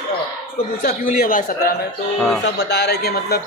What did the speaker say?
उसको पूछा क्यों लिया भाई 17 में, तो सब बता रहे कि मतलब।